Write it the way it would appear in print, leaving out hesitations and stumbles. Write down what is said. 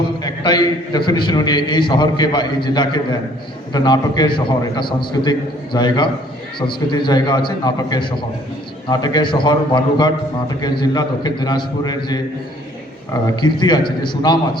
একটাই ডেফিনিশন উনি এই শহরকে বা এই জেলাকে দেন, এটা নাটকের শহর, এটা সাংস্কৃতিক জায়গা, সংস্কৃতির জায়গা আছে, নাটকের শহর, নাটকের শহর বালুরঘাট, নাটকের জেলা দক্ষিণ দিনাজপুরের যে কীর্তি আছে, যে সুনাম আছে।